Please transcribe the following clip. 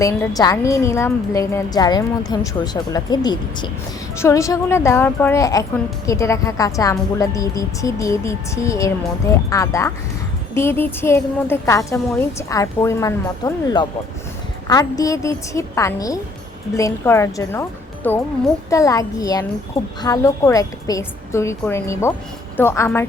Blender jar নিয়ে নিলাম। Blender জারের মধ্যে আমি সরিষাগুলোকে দিয়ে দিচ্ছি। সরিষাগুলো দেওয়ার পরে এখন কেটে রাখা কাঁচা আমগুলো দিয়ে দিচ্ছি। দিয়ে দিচ্ছি এর মধ্যে আদা, দিয়ে দিচ্ছি এর মধ্যে কাঁচামরিচ আর পরিমাণ মতন লবণ, আর দিয়ে দিচ্ছি পানি ব্লেন্ড করার জন্য। তো মুখটা লাগিয়ে আমি খুব ভালো করে একটা পেস্ট তৈরি করে নিব। তো আমার